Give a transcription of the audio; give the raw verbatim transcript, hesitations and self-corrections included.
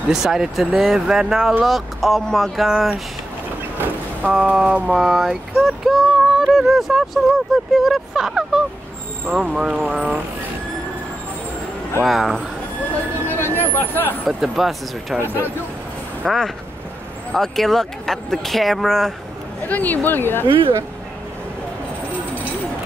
Decided to live, and now look, oh my gosh. Oh my good God, it is absolutely beautiful. Oh my wow. Wow. But the bus is retarded. Huh? Okay, look at the camera. Itu ngibul gila. Iya.